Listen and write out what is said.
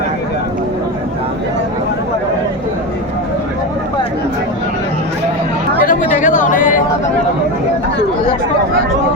এটা মুই দেখে দাও।